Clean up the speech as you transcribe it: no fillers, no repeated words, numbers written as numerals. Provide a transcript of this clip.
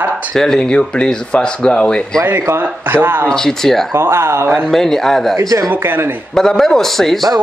Telling you, please first go away. Don't preach it here. And many others. But the Bible says,